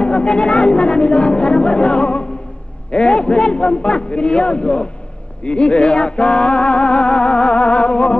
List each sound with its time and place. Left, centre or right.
0.0 s music: left